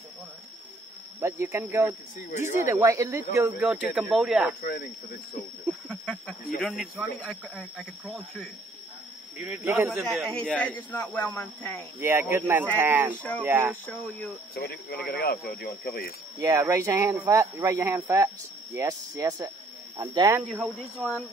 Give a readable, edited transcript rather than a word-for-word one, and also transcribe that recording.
But you can go. This is the way it go to Cambodia. No training for this soldier. You don't need. No, I mean, I can crawl through. You need glasses in there. He said it's not well maintained. Yeah, good maintained. He'll show you. So what do you want to go out or do you want to cover you? Yeah, raise your hand fast. Raise your hand fast. Yes. And then you hold this one.